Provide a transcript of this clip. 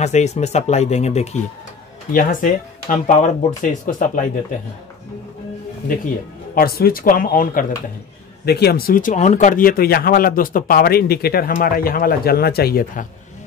से इसमें सप्लाई देंगे। देखिए यहाँ से हम पावर बोर्ड से इसको सप्लाई देते हैं, देखिए, और स्विच को हम ऑन कर देते हैं। देखिए हम स्विच ऑन कर दिए तो यहाँ वाला दोस्तों पावर इंडिकेटर हमारा यहाँ वाला जलना चाहिए था।